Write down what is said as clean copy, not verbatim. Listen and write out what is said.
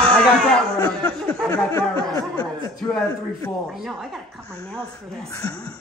I got that round. I got that round. 2 out of 3 falls. I know. I got to cut my nails for this.